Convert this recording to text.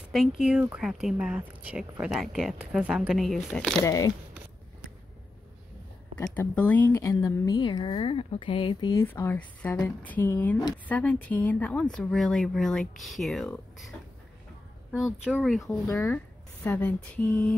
Thank you, Crafty Math Chick, for that gift, because I'm going to use it today. Got the bling in the mirror. Okay, these are 17. 17. That one's really, really cute. Little jewelry holder. 17.